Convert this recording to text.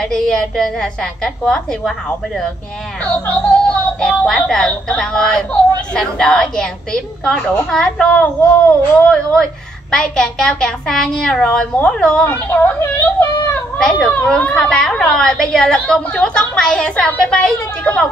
Đi trên sàn catwalk thi hoa hậu mới được nha. Đẹp quá trời luôn các bạn ơi. Xanh đỏ vàng tím có đủ hết luôn. Ôi ôi ôi, bay càng cao càng xa nha. Rồi múa luôn. Lấy được rương kho báu rồi. Bây giờ là công chúa tóc mây hay sao? Cái váy nó chỉ có màu.